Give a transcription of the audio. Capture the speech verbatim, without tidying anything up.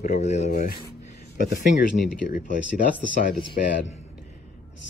It over the other way. But the fingers need to get replaced. See, that's the side that's bad. It's